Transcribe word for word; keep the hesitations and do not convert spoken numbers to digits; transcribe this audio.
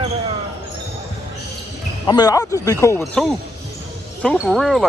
I mean, I'll just be cool with two. Two for real. Like.